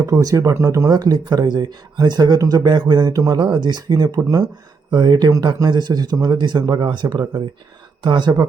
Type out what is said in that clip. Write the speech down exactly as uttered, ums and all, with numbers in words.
Proceed बटनावर तुम्हाला click करायचं आहे आणि सगळं तुमचं बॅक होईल आणि तुम्हाला जी स्क्रीन आहे पूर्ण A T M टाकणार जसं तुम्हाला दिसेल बघा अशा प्रकारे. तर अशा प्रकारे.